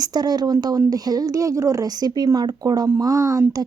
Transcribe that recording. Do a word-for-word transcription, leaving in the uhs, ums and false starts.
ಥರ ಇರುವಂಥ ಒಂದು ಹೆಲ್ದಿಯಾಗಿರೋ ರೆಸಿಪಿ ಮಾಡಿಕೊಡಮ್ಮ ಅಂತ.